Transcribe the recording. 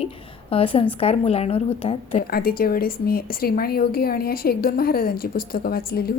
संस्कार मुलांवर होतात. तर आधीच्या वेळेस मी श्रीमान योगी आणि असे एक दोन महाराजांची पुस्तकं वाचलेली.